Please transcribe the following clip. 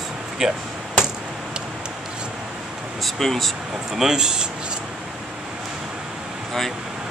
Forget. A couple of spoons of the mousse. Okay.